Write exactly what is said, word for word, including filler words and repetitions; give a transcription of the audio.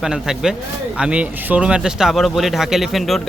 Panel থাকবে। আমি showroom অ্যাড্রেসটা আবারও বলি, ঢাকা এলিফেন্ট রোড।